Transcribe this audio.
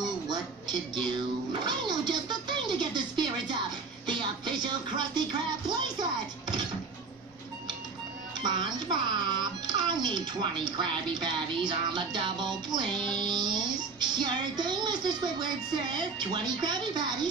What to do? I know just the thing to get the spirits up. The official Krusty Krab playset. SpongeBob, I need 20 Krabby Patties on the double, please. Sure thing, Mr. Squidward, sir. 20 Krabby Patties.